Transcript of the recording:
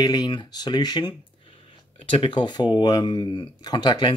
Saline solution, typical for contact lens.